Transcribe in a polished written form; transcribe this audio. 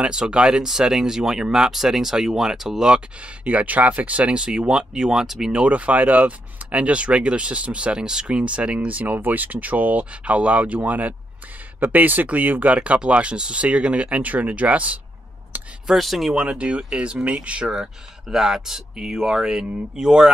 It. So guidance settings, you want your map settings, how you want it to look. You got traffic settings, so you want to be notified of, and just regular system settings, screen settings, you know, voice control, how loud you want it. But basically you've got a couple options. So say you're going to enter an address. First thing you want to do is make sure that you are in your